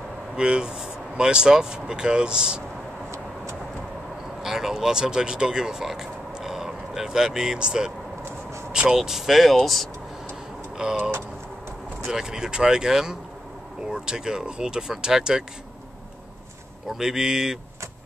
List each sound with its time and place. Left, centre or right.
0.4 s speech: centre
4.4 s speech: centre
8.9 s speech: centre
10.8 s speech: centre
12.1 s speech: centre
16.9 s speech: centre